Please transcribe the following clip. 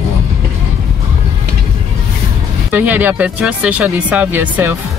So here, their petrol station is serve yourself.